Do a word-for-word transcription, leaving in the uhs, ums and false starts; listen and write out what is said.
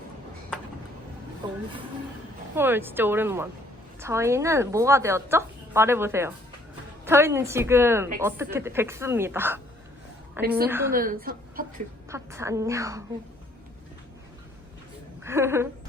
헐, 진짜 오랜만. 저희는 뭐가 되었죠? 말해보세요. 저희는 지금 백수. 어떻게 돼? 백수입니다. 안녕. 백수 또는 사- 파트. 파트 안녕.